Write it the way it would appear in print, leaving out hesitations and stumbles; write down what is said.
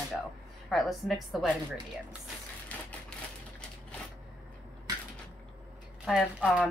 Go. All right, let's mix the wet ingredients. I have